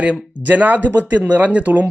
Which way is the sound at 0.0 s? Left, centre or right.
Right.